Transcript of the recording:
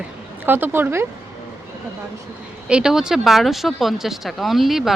কত পড়বে? এটা হচ্ছে 1250 টাকা, অনলি।